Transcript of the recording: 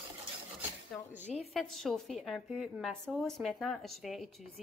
Donc, j'ai fait chauffer un peu ma sauce. Maintenant, je vais utiliser